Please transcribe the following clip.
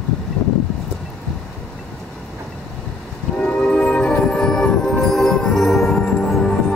(no speech)